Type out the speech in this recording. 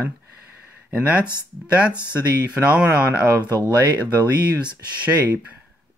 And that's the phenomenon of the leaves' shape.